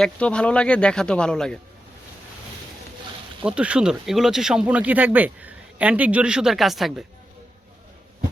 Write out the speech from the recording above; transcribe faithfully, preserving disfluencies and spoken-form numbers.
দেখতেও ভালো লাগে, দেখাতেও ভালো লাগে। কত সুন্দর। এগুলো হচ্ছে সম্পূর্ণ কি থাকবে, অ্যান্টিক জরি সুতার কাজ থাকবে।